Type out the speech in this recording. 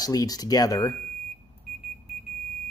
Leads together.